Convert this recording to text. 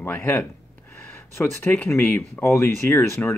My head. So it's taken me all these years in order